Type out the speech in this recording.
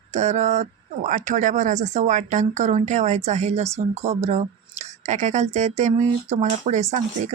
तर आठवड्याभराचं असं वाटण करून ठेवायचं आहे. लसूण, खोबरं काय काय घालते ते मी तुम्हाला पुढे सांगते.